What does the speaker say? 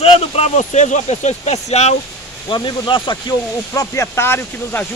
Dando para vocês uma pessoa especial, um amigo nosso aqui, o proprietário que nos ajuda.